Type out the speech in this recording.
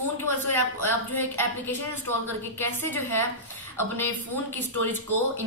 Phone की मदद से आप जो है एक एप्लीकेशन इंस्टॉल करके कैसे जो है अपने फोन की स्टोरेज को।